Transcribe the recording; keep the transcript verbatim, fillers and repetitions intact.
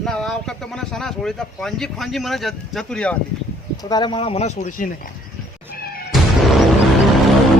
ના, આ વખત તો મને સના છોડી તો ખોંજી ખોંજી મને જતું રહેવા દે તો તારે મારા મને છોડશી નહીં.